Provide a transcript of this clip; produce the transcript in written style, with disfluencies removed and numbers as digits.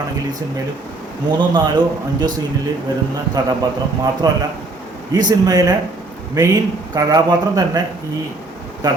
ആണെങ്കിൽ ഈ സിനിമയിൽ മൂന്നോ നാലോ അഞ്ചോ സീനിൽ വരുന്ന കഥാപാത്രം മാത്രമല്ല, ഈ സിനിമയിലെ മെയിൻ കഥാപാത്രം തന്നെ ഈ.